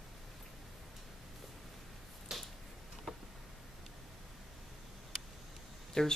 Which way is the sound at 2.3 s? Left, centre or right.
Centre.